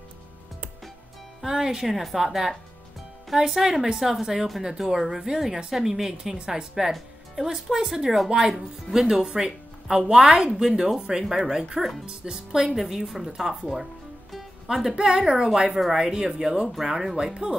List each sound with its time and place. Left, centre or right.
1.4 s speech: centre
1.9 s speech: centre
15.0 s speech: centre
17.3 s speech: right